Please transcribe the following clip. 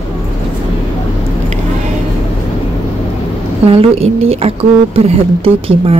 Lalu ini aku berhenti di